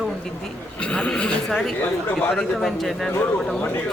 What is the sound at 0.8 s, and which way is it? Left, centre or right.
Speech, centre.